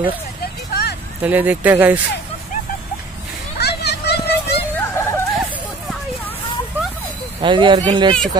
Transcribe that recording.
चलिए देखते हैं गाइस। अर्जुन लेट चुका।